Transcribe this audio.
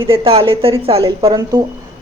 देता आले तरी चालेल, परंतु.